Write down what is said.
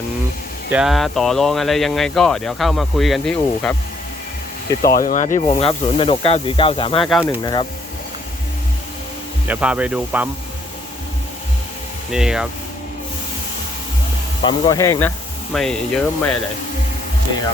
จะต่อรองอะไรยังไงก็เดี๋ยวเข้ามาคุยกันที่อู่ครับ ติดต่อมาที่ผมครับ 0869493591 นะครับ เดี๋ยวพาไปดูปั๊ม นี่ครับ ปั๊มก็แห้งนะ ไม่เยิ้มไม่อะไร นี่ครับ